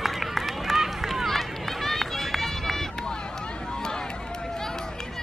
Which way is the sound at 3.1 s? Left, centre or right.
Left.